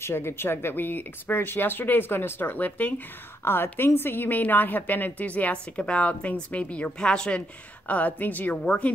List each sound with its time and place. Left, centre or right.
0.0 s a woman's voice: left